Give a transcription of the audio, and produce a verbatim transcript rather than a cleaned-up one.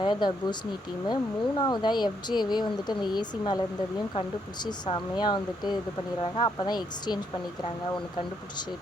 தர்பூசணி டீமு. மூணாவதாக எஃப்ஜேவே வந்துட்டு அந்த ஏசி மேலே இருந்ததையும் கண்டுபிடிச்சி செம்மையாக வந்துட்டு இது பண்ணிடுறாங்க. அப்போ தான் எக்ஸ்சேஞ்ச் பண்ணிக்கிறாங்க ஒன்று கண்டுபிடிச்சி.